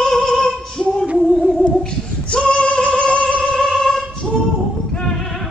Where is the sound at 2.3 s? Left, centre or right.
Left.